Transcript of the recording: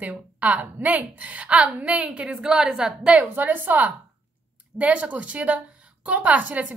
Teu. Amém. Amém, queridos. Glórias a Deus. Olha só. Deixa a curtida, compartilha esse